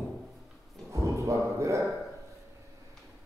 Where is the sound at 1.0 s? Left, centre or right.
Right.